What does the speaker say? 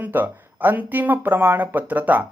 अंतिम प्रमाणपत्रता.